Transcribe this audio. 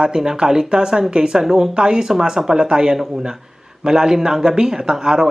Atin ang kaligtasan kaysa noong tayo sumasampalataya noong una. Malalim na ang gabi at ang araw.